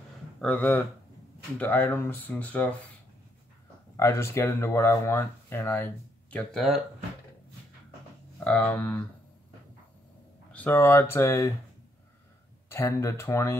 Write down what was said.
Or the items and stuff. I just get into what I want and I get that. So I'd say 10 to 20.